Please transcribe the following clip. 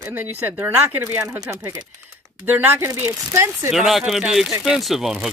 And then you said they're not going to be on Hooked on Pickin'. They're not going to be expensive. They're not going to be expensive on Hooked.